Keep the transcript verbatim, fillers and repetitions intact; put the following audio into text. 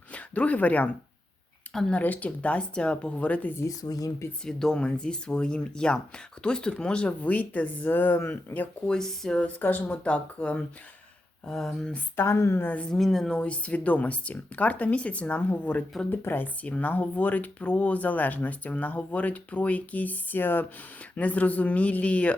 Другий варіант. Вам нарешті вдасться поговорити зі своїм підсвідомим, зі своїм я. Хтось тут може вийти з якоїсь, скажімо так, ем, стан зміненої свідомості. Карта місяця нам говорить про депресії, вона говорить про залежності, вона говорить про якісь незрозумілі.